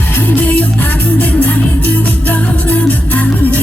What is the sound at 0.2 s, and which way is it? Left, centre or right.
Music, left.